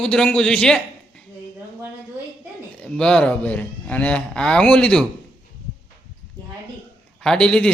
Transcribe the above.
બધું રંગવું જોઈશે. રંગવાના જોઈ જ તે ને. બરોબર. અને આ શું લીધું? હાડી. હાડી લીધી.